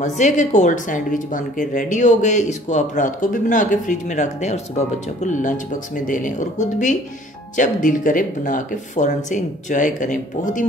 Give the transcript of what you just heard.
मज़े के cold sandwich बन के रेडी हो गए। इसको आप रात को भी बना के फ्रिज में रख दें और सुबह बच्चों को लंच बॉक्स में दे लें और ख़ुद भी जब दिल करे बना के फ़ौरन से इंजॉय करें। बहुत ही।